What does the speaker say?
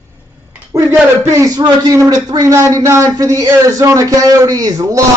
We've got a base rookie number to 399 for the Arizona Coyotes,